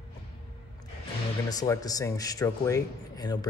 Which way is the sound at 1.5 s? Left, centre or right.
Centre.